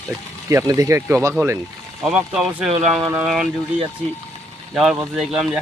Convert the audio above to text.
কি আপনি দেখে একটু অবাক হলেন? অবাক তো অবশ্যই হলাম, কারণ আমি এখন ডিউটি যাচ্ছি, যাওয়ার পথে দেখলাম যে।